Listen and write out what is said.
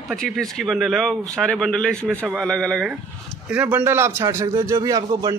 25 piece की bundle है और सारे बंडल इसमें सब अलग अलग हैं। इसमें बंडल आप छाट सकते हो, जो भी आपको बंडल।